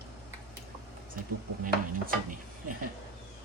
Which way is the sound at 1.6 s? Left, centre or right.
Right.